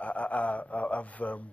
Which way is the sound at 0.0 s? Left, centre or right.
Left.